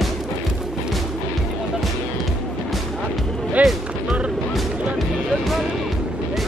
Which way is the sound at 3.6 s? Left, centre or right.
Right.